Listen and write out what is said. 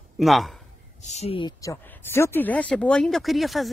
Não. Chico, se eu tivesse boa ainda, eu queria fazer.